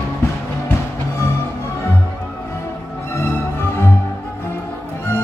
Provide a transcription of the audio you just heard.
(no speech)